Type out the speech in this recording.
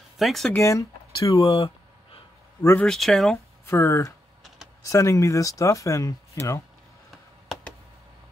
Thanks again to Rivers Channel for sending me this stuff, and, you know,